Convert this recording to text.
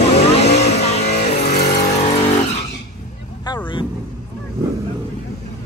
How rude.